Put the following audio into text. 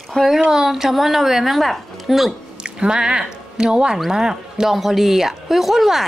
เฮ้ยเธอแซลมอนนอร์เวย์แม่งแบบหนึบมากเนื้อหวานมากดองพอดีอ่ะเฮ้ยโคตรหวาน